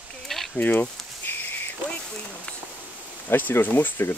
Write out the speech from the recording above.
Joo. Oi kui ilus. Hästi ilusa mustriga.